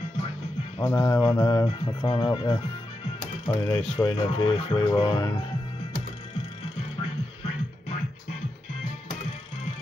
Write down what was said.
I know, I can't help you. Only need three nudges, rewind.